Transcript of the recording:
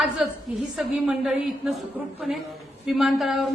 आजच ही सगळी मंडळी इथनं सुखरूपपणे विमानतळावर.